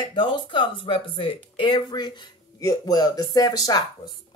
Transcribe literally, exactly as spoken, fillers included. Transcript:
Those colors represent every, well, the seven chakras.